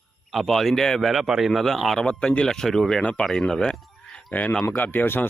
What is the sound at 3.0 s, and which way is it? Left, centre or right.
Speech, centre.